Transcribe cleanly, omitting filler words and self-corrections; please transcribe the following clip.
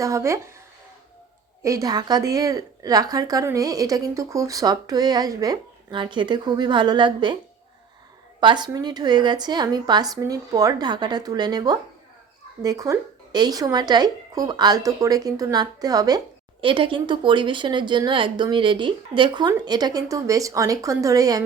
হবে। এই ঢাকা দিয়ে রাখার কারণে এটা কিন্তু খুব সফট হয়ে আসবে আর খেতে খুবই ভালো লাগবে। 5 মিনিট হয়ে গেছে, আমি 5 মিনিট পর ঢাকাটা তুলে নেব। দেখুন, এই সময়টাই খুব আলতো করে কিন্তু নাড়তে হবে। এটা কিন্তু পরিবেশনের জন্য একদমই রেডি। দেখুন, এটা কিন্তু বেশ অনেকক্ষণ ধরেই আমি